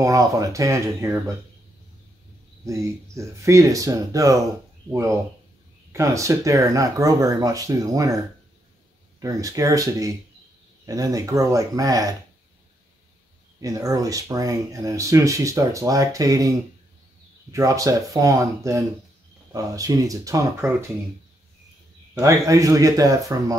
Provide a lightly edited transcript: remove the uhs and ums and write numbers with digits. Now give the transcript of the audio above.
Going off on a tangent here, but the fetus in a doe will kind of sit there and not grow very much through the winter during scarcity, and then they grow like mad in the early spring. And then as soon as she starts lactating, drops that fawn, then she needs a ton of protein. But I usually get that from